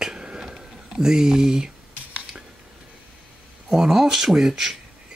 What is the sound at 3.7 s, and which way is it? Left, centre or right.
Speech, centre.